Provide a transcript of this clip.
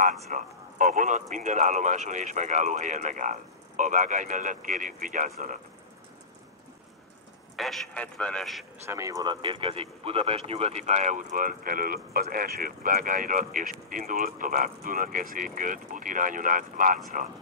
Vácra. A vonat minden állomáson és megállóhelyen megáll. A vágány mellett kérjük, vigyázzanak. S70-es személyvonat érkezik Budapest nyugati pályaudvar felől az első vágányra és indul tovább Dunakeszi, Göd útirányon át Vácra.